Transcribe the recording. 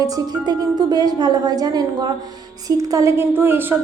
খেতে কিন্তু বেশ ভালো হয় জানেন, শীতকালে কিন্তু এইসব।